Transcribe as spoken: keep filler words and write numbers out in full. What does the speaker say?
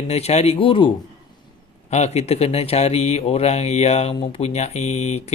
Kena cari guru. Ha, kita kena cari orang yang mempunyai.